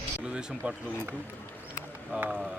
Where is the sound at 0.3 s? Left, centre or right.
Right.